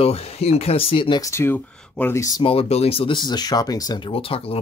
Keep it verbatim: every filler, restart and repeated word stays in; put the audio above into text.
So you can kind of see it next to one of these smaller buildings. So this is a shopping center. We'll talk a little